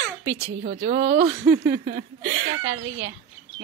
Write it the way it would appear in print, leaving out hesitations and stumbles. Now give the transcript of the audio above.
पीछे ही हो जो। क्या कर रही है?